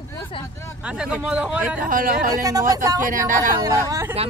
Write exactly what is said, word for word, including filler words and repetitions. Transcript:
Hace como dos horas. Estos solo, solo en motos quieren andar ahora.